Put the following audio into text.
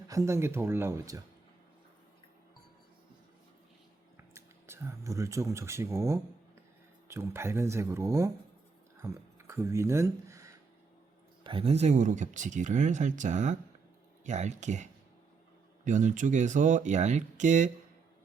한 단계 더 올라오죠. 자, 물을 조금 적시고 조금 밝은 색으로, 그 위는 밝은 색으로 겹치기를 살짝 얇게 면을 쪼개서 얇게.